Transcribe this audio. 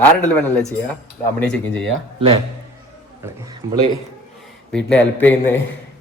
ആരുടെ വേണല്ലേ ചെയ്യാ, അമ്മണി ചെക്കും ചെയ്യാ അല്ലേ? നമ്മള് വീട്ടിലെ ഹെൽപ്പ് ചെയ്യുന്ന.